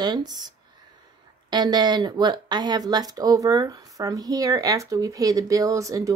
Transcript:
And then what I have left over from here after we pay the bills and do